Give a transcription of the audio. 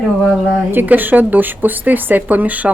Тільки що дощ пустився і помішав.